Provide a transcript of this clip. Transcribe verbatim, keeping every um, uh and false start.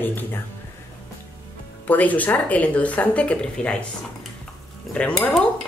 Líquida. Podéis usar el endulzante que prefiráis. Remuevo.